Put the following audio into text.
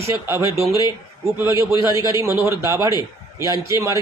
अभय डोंगरे, उपविभागीय पोलीस अधिकारी मनोहर दाभाडे यांचे मार्ग.